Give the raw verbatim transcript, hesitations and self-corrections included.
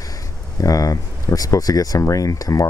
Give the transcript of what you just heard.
Uh, we're supposed to get some rain tomorrow.